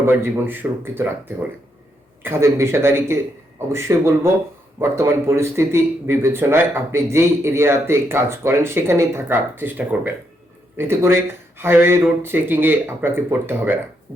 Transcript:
সবার জীবন সুরক্ষিত রাখতে হলে। খাদেম ভিসাদারিকে অবশ্যই বলবো, বর্তমান পরিস্থিতি বিবেচনায় আপনি যেই এরিয়াতে কাজ করেন সেখানেই থাকার চেষ্টা করবেন। এতে করে হাইওয়ে রোড চেকিংয়ে আপনাকে পড়তে হবে না।